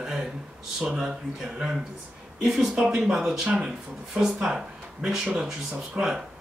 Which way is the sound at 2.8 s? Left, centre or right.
Centre.